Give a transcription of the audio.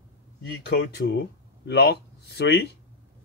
equal to log 3.